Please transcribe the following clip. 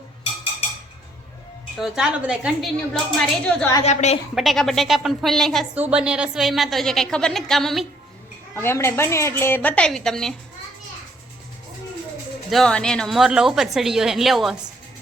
તો ચાલો બધા કન્ટિન્યુ બ્લોકમાં રહેજો. જો આજે આપણે બટાકા બટાકા પણ ફોલ નાખ્યા. શું બને રસોઈમાં તો જે કઈ ખબર નથી કા મમ્મી? હવે હમણે બને એટલે બતાવી તમને. જો, અને એનો મોરલો ઉપર ચડી ગયો છે ને લેવો.